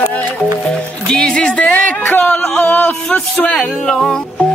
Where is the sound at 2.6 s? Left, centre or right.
Left.